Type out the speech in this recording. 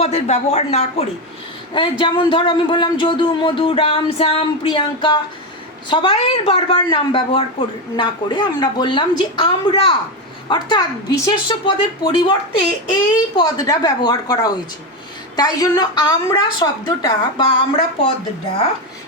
পদের ব্যবহার না করে, যেমন ধরো আমি বললাম যদু, মধু, রাম, শ্যাম, প্রিয়াঙ্কা, সবাইয়ের বারবার নাম ব্যবহার না করে আমরা বললাম যে আমরা, অর্থাৎ বিশেষ্য পদের পরিবর্তে এই পদটা ব্যবহার করা হয়েছে। তাই জন্য আমরা শব্দটা বা আমরা পদটা।